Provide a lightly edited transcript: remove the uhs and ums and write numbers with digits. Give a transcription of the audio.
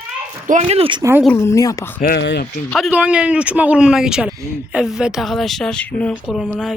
Doğan gel de uçurtmanın kurulumunu yapak. He yapacağım. Hadi Doğan gelince uçurtma kurulumuna geçelim. Evet arkadaşlar, şimdi kurulumuna.